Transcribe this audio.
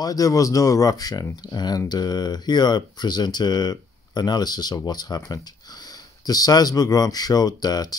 Why there was no eruption, and here I present an analysis of what happened. The seismogram showed that